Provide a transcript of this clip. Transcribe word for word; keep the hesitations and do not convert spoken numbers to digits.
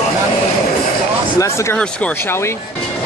Let's look at her score, shall we?